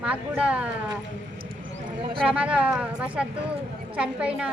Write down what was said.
మాకు కూడా ప్రమాదవశాత్తు చనిపోయిన.